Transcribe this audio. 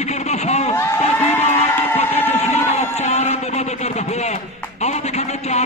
کردا سو بھاجی دا پکا جسیاں والا 4 رن دے وعدے کردا ہویا۔ آؤ دیکھاں گے 4۔